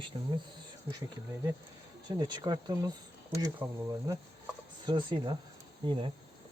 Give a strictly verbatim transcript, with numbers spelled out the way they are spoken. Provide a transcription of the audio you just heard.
İşlemimiz bu şekildeydi. Şimdi çıkarttığımız buji kablolarını sırasıyla yine.